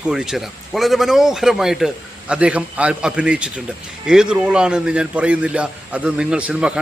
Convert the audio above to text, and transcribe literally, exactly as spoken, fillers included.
കോഴിച്ചിറ വളരെ മനോഹരമായിട്ട് അദ്ദേഹം അ- അഭിനയിച്ചിട്ടുണ്ട്. ഏത് റോളാണെന്ന് ഞാൻ പറയുന്നില്ല, അത് നിങ്ങൾ സിനിമ.